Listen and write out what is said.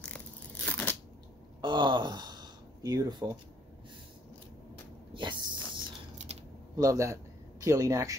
Oh, beautiful. Yes. Love that peeling action.